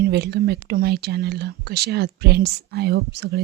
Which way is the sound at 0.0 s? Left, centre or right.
Right.